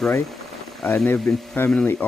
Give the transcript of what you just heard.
Grey, and they've been permanently